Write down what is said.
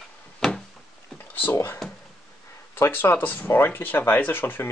So. Trexo hat das freundlicherweise schon für